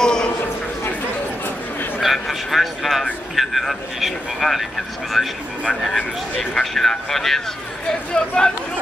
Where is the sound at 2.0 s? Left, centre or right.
Centre.